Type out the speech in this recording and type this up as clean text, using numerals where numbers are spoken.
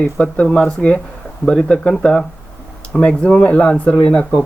20 ಮಾರ್ಕ್ಸ್ಗೆ ಬರೀತಕ್ಕಂಥ maximum ಎಲ್ಲ ಆನ್ಸರ್ಗಳು ಏನಾಗ್ತಾವಪ್ಪ.